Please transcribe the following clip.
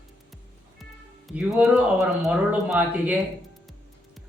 ಇವರು ಅವರ ಮರಳು ಮಾತಿಗೆ.